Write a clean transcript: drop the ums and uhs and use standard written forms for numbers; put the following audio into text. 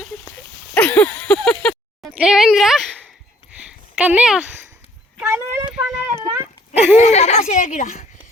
ఏమైందిరా కన్నయ్య? తమాషా.